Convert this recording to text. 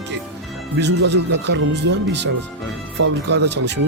Ki biz hurdacılıkla karnımız doyan bir insanız. Fabrikada çalışmıyoruz.